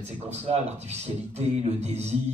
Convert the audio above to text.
Séquence-là, l'artificialité, le désir.